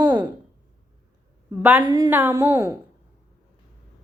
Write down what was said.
బన్నము.